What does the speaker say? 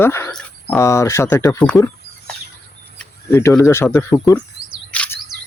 আর সাথে একটা পুকুর, এটা হলো যে সাথে পুকুর।